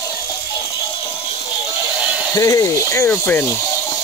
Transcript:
Hey, elephant.